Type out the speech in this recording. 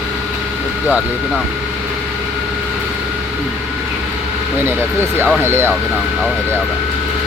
สุดยอดเลยพี่น้อง มื้อนี้ก็คือสิเอาให้แล้วพี่น้องเอาให้แล้วก็